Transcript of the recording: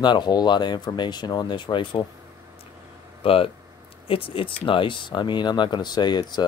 Not a whole lot of information on this rifle, but it's nice. I mean, I'm not going to say it's